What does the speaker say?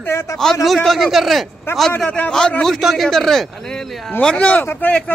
आप loose talking कर रहे हैं, आप लूज टॉकिंग कर रहे हैं। मरना।